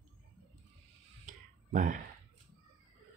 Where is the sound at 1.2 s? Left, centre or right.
Right.